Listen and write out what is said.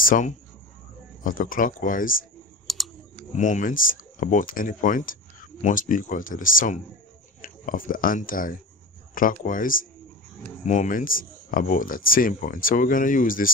Sum of the clockwise moments about any point must be equal to the sum of the anti-clockwise moments about that same point. So we're going to use this.